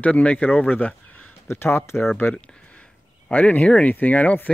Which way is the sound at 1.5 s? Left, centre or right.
Left.